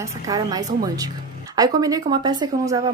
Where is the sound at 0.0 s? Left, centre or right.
Centre.